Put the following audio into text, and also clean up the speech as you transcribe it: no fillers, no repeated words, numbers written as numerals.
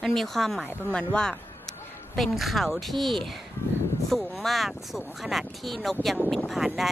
มันมีความหมายประมาณว่า เป็นเขาที่ สูงมากสูงขนาดที่นกยังบินผ่านได้